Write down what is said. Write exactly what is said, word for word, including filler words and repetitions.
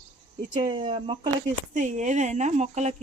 ఈ చే మొక్కలకి ఇస్తే ఏదైనా మొక్కలకి.